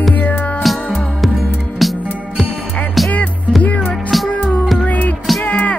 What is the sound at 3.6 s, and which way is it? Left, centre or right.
Music, left.